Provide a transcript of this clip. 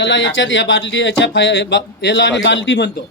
याला याच्यात या बाटली याला आम्ही बाल्टी म्हणतो.